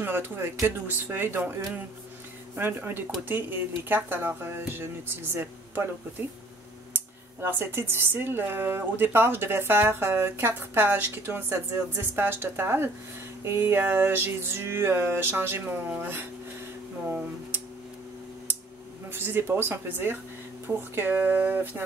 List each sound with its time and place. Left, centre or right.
0.0 s speech: right
6.9 s speech: right
19.0 s speech: right